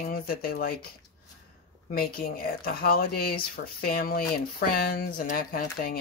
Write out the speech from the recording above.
Things that they like making at the holidays for family and friends and that kind of thing.